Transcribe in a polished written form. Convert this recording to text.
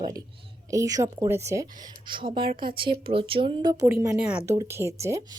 এই সব করেছে। সবার কাছে প্রচণ্ড পরিমাণে আদর খেয়েছে।